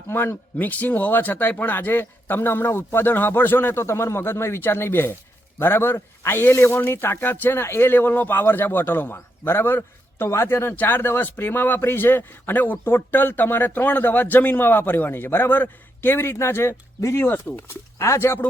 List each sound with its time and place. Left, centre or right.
0.1 s speech: left
0.5 s a man's voice: centre
17.7 s speech: left